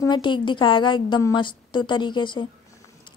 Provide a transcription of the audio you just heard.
में ठीक दिखाएगा एकदम मस्त तरीके से।